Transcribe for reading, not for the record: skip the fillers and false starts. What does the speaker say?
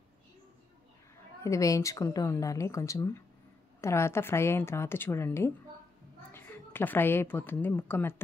ఇది వేయించుకుంటూ ఉండాలి కొంచెం. తర్వాత ఫ్రై అయిన తర్వాత చూడండి, ఇట్లా ఫ్రై అయిపోతుంది ముక్క మెత్త.